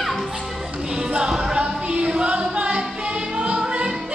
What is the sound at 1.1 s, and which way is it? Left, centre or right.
Music, centre.